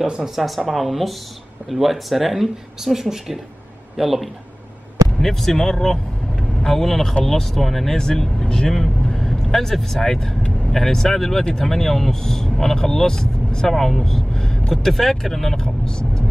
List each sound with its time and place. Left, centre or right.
0.6 s speech: centre
5.2 s speech: centre
14.7 s speech: centre